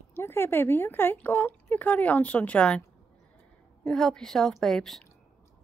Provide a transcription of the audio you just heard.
Okay, baby, okay. Go on. You carry on, sunshine. You help yourself, babes.